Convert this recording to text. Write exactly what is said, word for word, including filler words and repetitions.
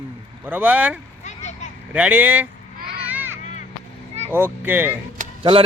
બરોબર? Ready? Okay, ચલો.